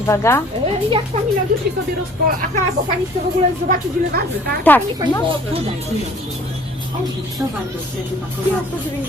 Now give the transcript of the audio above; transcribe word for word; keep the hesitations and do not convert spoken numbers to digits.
Waga? E, Jak pani na duszy sobie rozpo... Aha, bo pani chce w ogóle zobaczyć, ile waży, tak? Tak. To niech pani No. położy. Podaj ile. Odłóż towar do strefy pakowania. Kilo sto dziewięćdziesiąt.